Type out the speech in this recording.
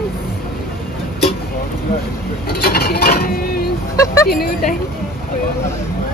Cheers. Tinu.